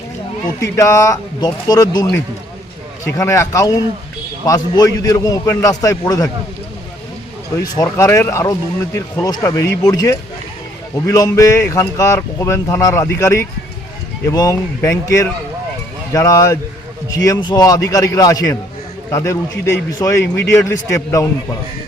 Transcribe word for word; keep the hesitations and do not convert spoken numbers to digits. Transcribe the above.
প্রতিটা দপ্তরের দুর্নীতি, সেখানে অ্যাকাউন্ট পাসবই যদি এরকম ওপেন রাস্তায় পড়ে থাকে, তো এই সরকারের আরও দুর্নীতির খোলসটা বেরিয়ে পড়ছে। অবিলম্বে এখানকার কোকওভেন থানার আধিকারিক এবং ব্যাংকের যারা জিএম সহ আধিকারিকরা আছেন, তাদের উচিত এই বিষয়ে immediately step down করা।